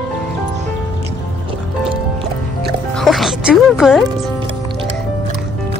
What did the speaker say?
What are you doing, bud?